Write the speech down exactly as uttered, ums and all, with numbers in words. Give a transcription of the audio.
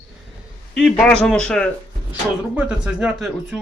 І бажано ще, що зробити, це зняти оцю.